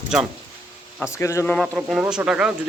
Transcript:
যান, আজকের জন্য মাত্র 1500 টাকা। যদি।